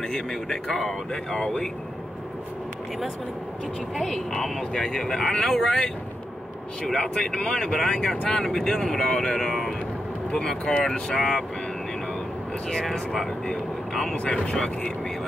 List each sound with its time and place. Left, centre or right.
0.1 s speech: centre
3.9 s speech: centre
6.9 s speech: centre
10.9 s speech: centre
13.1 s speech: centre
14.1 s speech: left